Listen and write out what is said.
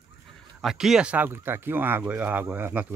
Aqui, essa água que está aqui é uma água natural.